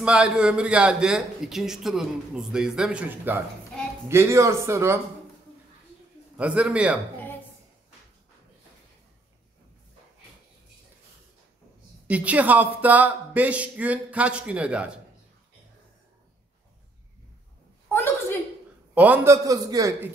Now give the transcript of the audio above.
İsmail ve Ömür geldi. İkinci turumuzdayız değil mi çocuklar? Evet. Geliyor sorum. Hazır mıyım? Evet. 2 hafta 5 gün kaç gün eder? 19 gün. 19 gün.